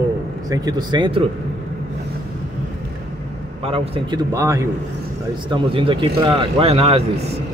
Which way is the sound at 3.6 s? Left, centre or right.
Right.